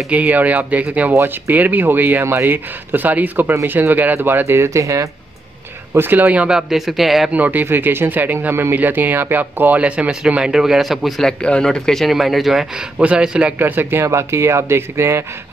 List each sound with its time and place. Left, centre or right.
0.1 s speech: right
4.6 s speech: right
5.9 s speech: right
6.5 s speech: centre
7.2 s speech: right
7.6 s speech: right
10.4 s speech: centre
11.4 s speech: centre
12.7 s speech: right
13.6 s speech: right